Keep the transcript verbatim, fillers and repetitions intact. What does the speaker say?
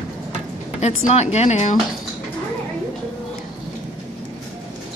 It's not gonna. Darn it, are you kidding me?